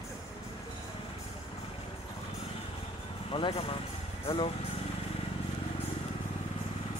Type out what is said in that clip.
Oleka, ma'am. Hello.